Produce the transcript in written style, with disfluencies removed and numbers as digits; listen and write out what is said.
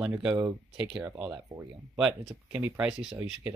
Lendrgo take care of all that for you. But it can be pricey, so you should get